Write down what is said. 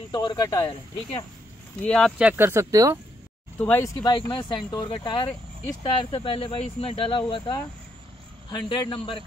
Centaur का tyre है, ठीक है, ये आप चेक कर सकते हो। तो भाई इसकी बाइक में सेंटोर का टायर, इस टायर से पहले भाई इसमें डला हुआ था 100 नंबर।